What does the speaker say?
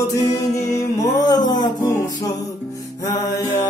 Ты не мой лопушок, а я.